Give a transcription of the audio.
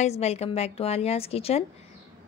Guys, welcome back to Aliya's Kitchen.